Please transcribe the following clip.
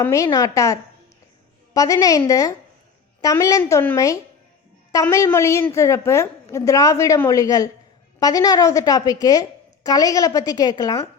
நாட்டார். 15 தமிழன் தொன்மை, தமிழ் மொழியின் சிறப்பு, திராவிட மொழிகள். 16வது டாப்பிக்கு கலைகளை பற்றி கேட்கலாம்.